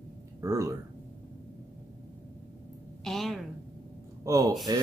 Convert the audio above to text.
Erler. Error. Oh,